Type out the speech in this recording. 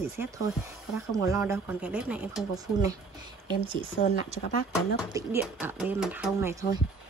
Rỉ sét thôi, các bác không có lo đâu. Còn cái bếp này em không có phun này, em chỉ sơn lại cho các bác cái lớp tĩnh điện ở bên mặt hông này thôi.